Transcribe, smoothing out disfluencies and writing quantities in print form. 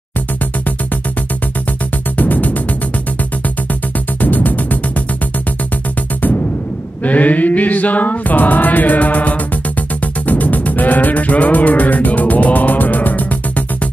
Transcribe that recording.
Baby's on fire. Better throw her in the water.